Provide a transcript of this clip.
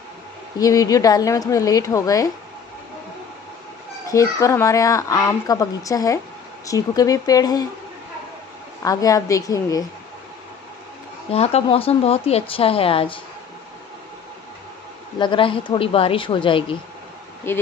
ये वीडियो डालने में थोड़े लेट हो गए। खेत पर हमारे यहाँ आम का बगीचा है, चीकू के भी पेड़ हैं, आगे आप देखेंगे। यहाँ का मौसम बहुत ही अच्छा है, आज लग रहा है थोड़ी बारिश हो जाएगी। ये।